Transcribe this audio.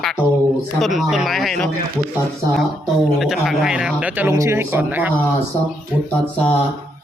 ปัก ต้นไม้ให้เนาะ พุทธัสสะโต เดี๋ยวจะปักให้นะครับเดี๋ยวจะลงชื่อให้ก่อนนะครับ สัมพุทธัสสะ